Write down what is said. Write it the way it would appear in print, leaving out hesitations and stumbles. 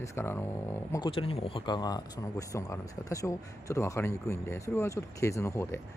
ですから、こちらにもお墓が、そのご子孫があるんですが、多少ちょっと分かりにくいんで、それはちょっと系図の方で。